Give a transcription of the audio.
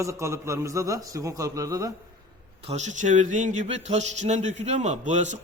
Bazı kalıplarımızda da, silikon kalıplarda da taşı çevirdiğin gibi taş içinden dökülüyor ama boyası.